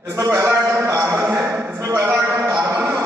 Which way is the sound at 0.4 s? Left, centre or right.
Right.